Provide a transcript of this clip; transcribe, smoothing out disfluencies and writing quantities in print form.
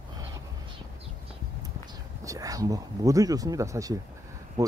자, 뭐든 좋습니다, 사실. 뭐.